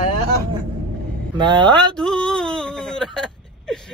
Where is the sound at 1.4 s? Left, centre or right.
Centre.